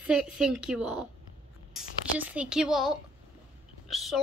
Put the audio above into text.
Thank you all. Just thank you all so